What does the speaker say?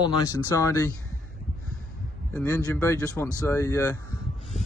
All nice and tidy in the engine bay. Just wants a